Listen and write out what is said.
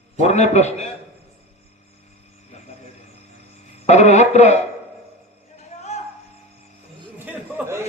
ಮೂರನೇ ಪ್ರಶ್ನೆ, ಅದರ ಉತ್ತರ.